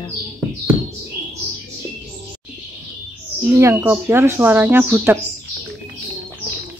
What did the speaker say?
Ini yang kopyor suaranya butek.